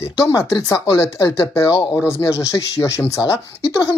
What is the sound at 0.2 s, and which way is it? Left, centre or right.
Speech, left.